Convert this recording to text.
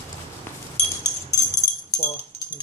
4.